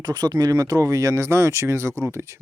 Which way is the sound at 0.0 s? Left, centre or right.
Right.